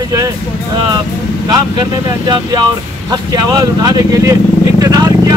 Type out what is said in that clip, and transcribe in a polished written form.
जो है काम करने में अंजाम दिया और हक की आवाज़ उठाने के लिए इंतजार किया।